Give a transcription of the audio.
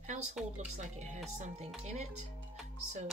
Household looks like it has something in it, so